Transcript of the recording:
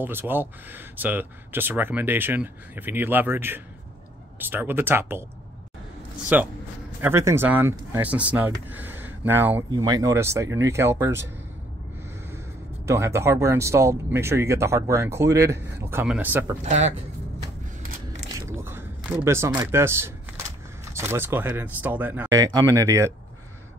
As well. So just a recommendation, if you need leverage, start with the top bolt. So everything's on nice and snug. Now you might notice that your new calipers don't have the hardware installed. Make sure you get the hardware included. It'll come in a separate pack. Should look a little bit something like this. So let's go ahead and install that now. Okay, I'm an idiot.